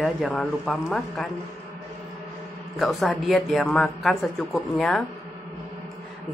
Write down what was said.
Jangan lupa makan. Nggak usah diet ya, makan secukupnya.